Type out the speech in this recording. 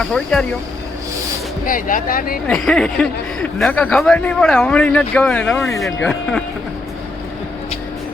સોઈટાર્યો. કઈ જાતા નહીં. નકર ખબર નહીં પડે, હમણી નથી ખબર, હમણી નથી ખબર.